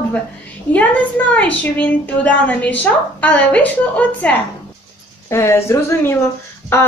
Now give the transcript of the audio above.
Я не знаю, що він туди намішав, але вийшло оце. Зрозуміло. А